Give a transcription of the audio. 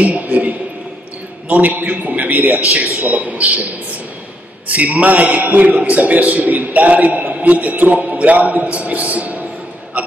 Liberi non è più come avere accesso alla conoscenza, semmai è quello di sapersi orientare in un ambiente troppo grande e dispersivo.